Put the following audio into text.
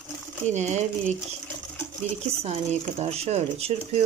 Yine 1-2 saniye kadar şöyle çırpıyorum.